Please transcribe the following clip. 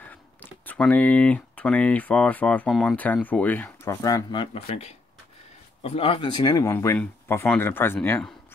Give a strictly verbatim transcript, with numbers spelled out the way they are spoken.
twenty, twenty, five, five, one, one, ten, forty, five grand. No, nothing. I've, I haven't seen anyone win by finding a present yet.